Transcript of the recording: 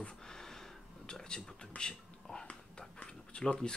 Czekajcie, bo tu mi się... O, tak powinno być. Lotnisk.